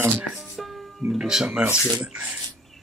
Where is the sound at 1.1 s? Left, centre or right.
Centre.